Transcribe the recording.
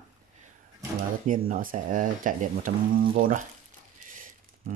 Và tất nhiên nó sẽ chạy điện 100V thôi.